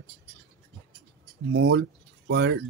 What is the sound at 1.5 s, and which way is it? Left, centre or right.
Speech, right.